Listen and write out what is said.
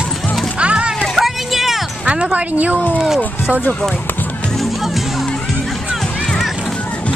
I'm recording you! I'm recording you, Soldier Boy.